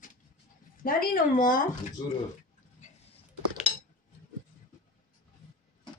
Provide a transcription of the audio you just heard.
何飲もう？映る。